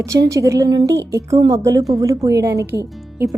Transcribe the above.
వచ్చిన చిగుర్ల నుండి ఎక్కువ మొగ్గలు పువ్వులు పూయడానికి. ఇప్పుడు.